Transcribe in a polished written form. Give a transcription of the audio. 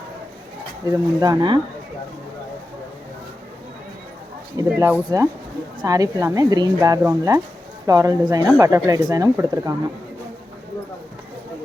இது முந்தான, இது ப்ளவுஸு. சாரீ ஃபுல்லாமே க்ரீன் பேக்ரவுண்டில் ஃப்ளாரல் டிசைனும் பட்டர்ஃப்ளை டிசைனும் கொடுத்துருக்காங்க.